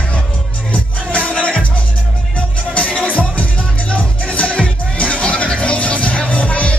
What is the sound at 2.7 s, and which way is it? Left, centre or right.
Music, left.